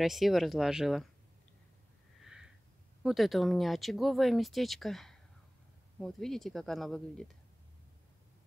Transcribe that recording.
Красиво разложила. Вот это у меня очаговое местечко. Вот видите, как оно выглядит.